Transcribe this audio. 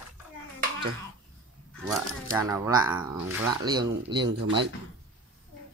ចេះវ៉ាចានវឡាវឡាលៀងលៀងធ្វើម៉េច?